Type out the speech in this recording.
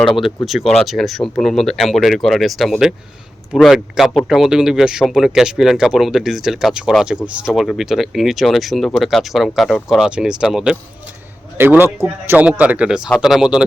মধ্যে কুচি করা আছে, এখানে সম্পূর্ণ মধ্যে এমব্রয়ডারি করা ড্রেসটার মধ্যে। পুরো কাপড়টার মধ্যে কিন্তু সম্পূর্ণ ক্যাশমিলান কাপড়ের মধ্যে ডিজিটাল কাজ করা আছে, খুব চমৎকার। ভিতরে নিচে অনেক সুন্দর করে কাজ করা, কাট আউট করা আছে নিচটার মধ্যে। এগুলো খুব চমৎকার একটা ড্রেস, হাতার মধ্যে অনেক।